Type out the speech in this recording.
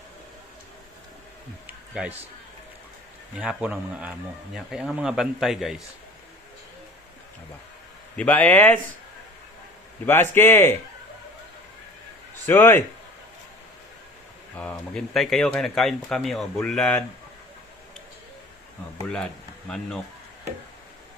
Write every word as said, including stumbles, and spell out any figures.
Guys, nihapon ang mga amo. Nya kaya ang mga bantay, guys. Aba. Di ba, Es? Di ba, Aski? Soy! Ah, maghintay kayo kay nagkain pa kami, oh, bulad. Oh, bulad, manok.